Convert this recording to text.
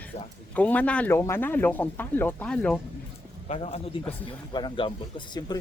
Kung manalo, manalo. Kung talo, talo. Parang ano din kasi yun, parang gamble. Kasi siyempre,